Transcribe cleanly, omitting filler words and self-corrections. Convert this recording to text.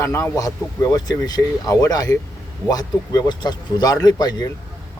त्यांना वाहतूक व्यवस्थेविषयी आवड आहे. वाहतूक व्यवस्था सुधारली पाहिजे.